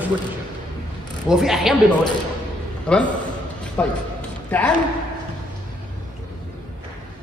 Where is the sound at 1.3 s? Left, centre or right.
Centre.